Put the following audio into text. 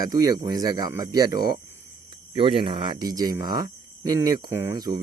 သူ့ရဲ့ကွင်းဆက်ကမပြတ်တော့ပြောချင်တာကဒီချိန်မှာနှစ်နှစ်ခွန်ဆို။